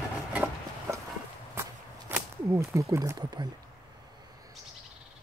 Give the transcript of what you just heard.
Вот мы куда попали.